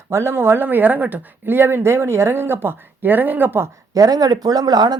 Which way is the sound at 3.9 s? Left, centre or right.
Right.